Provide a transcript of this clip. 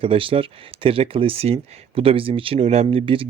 Arkadaşlar Terra Classic'in, bu da bizim için önemli bir